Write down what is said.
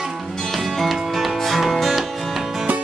(no speech)